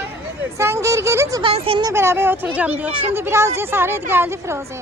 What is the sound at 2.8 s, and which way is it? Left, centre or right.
Speech, centre.